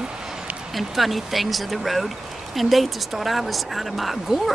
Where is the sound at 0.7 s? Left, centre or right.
Centre.